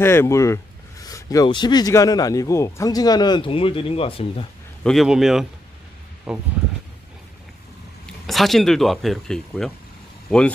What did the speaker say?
새, 물, 그러니까 12지간은 아니고 상징하는 동물들인 것 같습니다. 여기 보면 사신들도 앞에 이렇게 있고요.